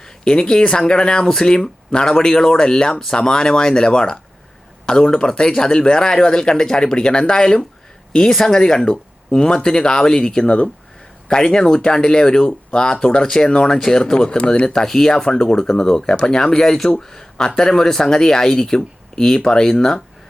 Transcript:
എനിക്ക് ഈ സംഘടനാ മുസ്ലിം നടപടികളോടെല്ലാം സമാനമായ നിലപാടാണ്. അതുകൊണ്ട് പ്രത്യേകിച്ച് അതിൽ വേറെ ആരും അതിൽ കണ്ട് ചാടി പിടിക്കണം. എന്തായാലും ഈ സംഗതി കണ്ടു, ഉമ്മത്തിന് കാവലിരിക്കുന്നതും കഴിഞ്ഞ നൂറ്റാണ്ടിലെ ഒരു ആ തുടർച്ചയെന്നോണം ചേർത്ത് വെക്കുന്നതിന് തഹിയ ഫണ്ട് കൊടുക്കുന്നതുമൊക്കെ. അപ്പം ഞാൻ വിചാരിച്ചു അത്തരമൊരു സംഗതി ആയിരിക്കും ഈ പറയുന്ന.